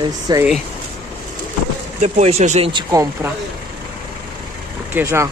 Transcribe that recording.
É isso aí. Depois a gente compra. Porque já.